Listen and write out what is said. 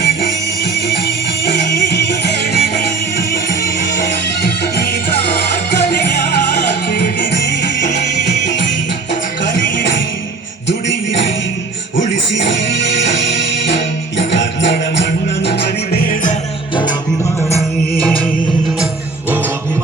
ಈ ಪ್ರಾರ್ಥನೆಯ ಕೇಳಿರಿ, ಕಲಿಯಿರಿ, ದುಡಿಯಿರಿ, ಉಳಿಸಿರಿ. ಈ ಕನ್ನಡ ಮಣ್ಣನ್ನು ಮರಿಬೇಡ ಓ ಅಭಿಮಾನಿ, ಓ ಅಭಿಮಾನಿ.